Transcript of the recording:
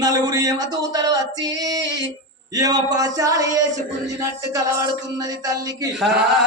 నలుగురు యమదూతలు వచ్చి యమ పాశాలు వేసి గుంజినట్టు కలబడుతున్నది తల్లికి.